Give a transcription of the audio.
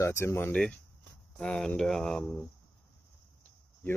Starting Monday, and you